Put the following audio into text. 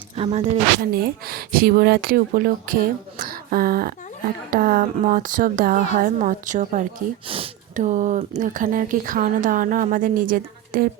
আমাদের এখানে শিবরাত্রি উপলক্ষে একটা মহোৎসব দেওয়া হয়, মহোৎসব আর কি। তো এখানে আর কি খাওয়ানো দাওয়ানো আমাদের নিজেদের।